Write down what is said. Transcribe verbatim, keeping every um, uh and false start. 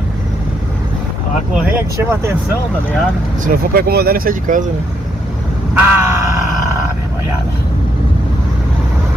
A correia que chama atenção, tá ligado? Se não for pra incomodar, não sai de casa, né? Ah, minha molhada.